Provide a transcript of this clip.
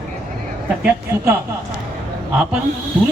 तर त्या चुका आपण दुरुस्त.